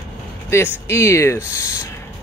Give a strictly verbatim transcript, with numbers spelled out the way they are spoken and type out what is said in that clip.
This is